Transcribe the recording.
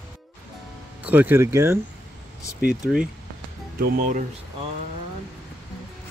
Click it again. Speed 3. Dual motors on.